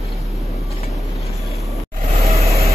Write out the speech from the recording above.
(no speech)